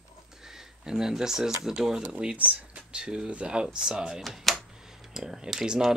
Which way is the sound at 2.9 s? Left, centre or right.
Centre.